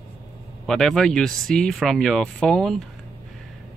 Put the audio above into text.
Whatever you see from your phone,